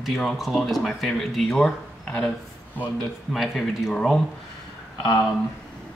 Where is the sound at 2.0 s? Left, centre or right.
Centre.